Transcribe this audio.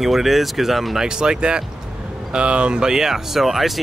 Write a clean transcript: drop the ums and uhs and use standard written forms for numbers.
You what it is, because I'm nice like that. But yeah, so I just